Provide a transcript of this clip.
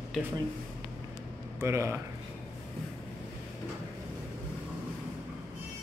Different, but.